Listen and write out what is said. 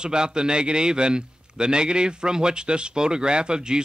About the negative, and the negative from which this photograph of Jesus.